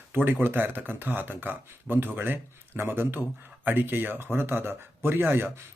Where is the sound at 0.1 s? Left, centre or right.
Right.